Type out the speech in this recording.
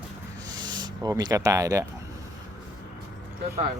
โอ้มีกระต่ายด้วย กระต่าย